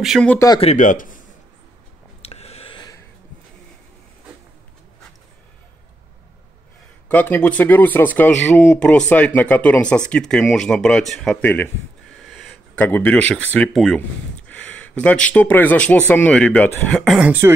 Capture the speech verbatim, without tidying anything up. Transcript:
Общем, вот так, ребят. Как-нибудь соберусь, расскажу про сайт, на котором со скидкой можно брать отели. Как бы берешь их вслепую. Значит, что произошло со мной, ребят? Все.